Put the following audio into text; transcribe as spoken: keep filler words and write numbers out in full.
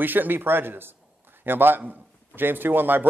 We shouldn't be prejudiced. You know, by James two one, my